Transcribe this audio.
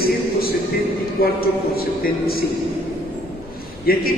174,75. Y aquí